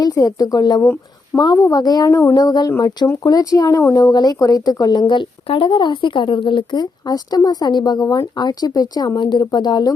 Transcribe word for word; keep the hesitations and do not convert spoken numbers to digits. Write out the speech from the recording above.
சேர்த்து கொள்ளவும். மாவு வகையான உணவுகள் மற்றும் குளிர்ச்சியான உணவுகளை குறைத்து கொள்ளுங்கள். கடக ராசிக்காரர்களுக்கு அஷ்டம சனி பகவான் ஆட்சி பெற்று அமர்ந்திருப்பதாலும்.